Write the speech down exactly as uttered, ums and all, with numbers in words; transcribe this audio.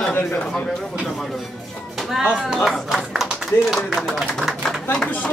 हस् हस् हस्, धेरै धेरै धन्यवाद। Thank you.